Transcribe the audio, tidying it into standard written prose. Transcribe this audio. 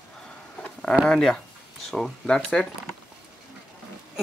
And yeah, so that's it.